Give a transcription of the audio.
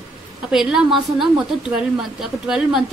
அப்போ எல்லா மாசம்னா மொத்தம் 12 மந்த். அப்போ 12 மந்த்.